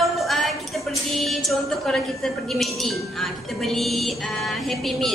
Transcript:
Kita pergi, contoh kalau kita pergi McD, kita beli Happy Meal.